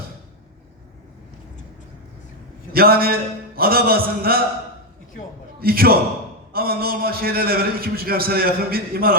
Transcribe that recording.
Yani ada bazında 2.10. Ama normal şeylerle böyle 2,5 emsale yakın bir imar.